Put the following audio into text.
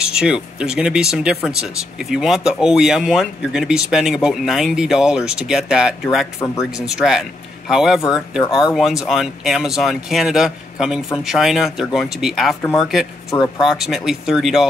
X2. There's going to be some differences. If you want the OEM one, you're going to be spending about $90 to get that direct from Briggs & Stratton. However, there are ones on Amazon Canada coming from China. They're going to be aftermarket for approximately $30.